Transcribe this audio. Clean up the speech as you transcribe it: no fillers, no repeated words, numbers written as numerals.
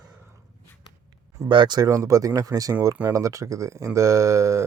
Back side வந்து பார்த்திங்கன்னா finishing work நடந்துகிட்ருக்குது. இந்த.